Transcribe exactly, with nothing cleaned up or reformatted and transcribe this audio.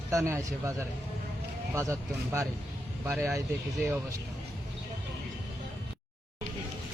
টানে আইসে বাজারে, বাজার তো বাড়ি বাড়ি আই দেখি যে এই অবস্থা।